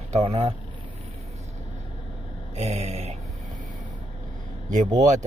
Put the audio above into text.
Thaum no yawg Buab.